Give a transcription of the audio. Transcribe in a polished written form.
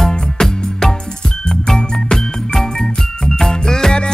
Let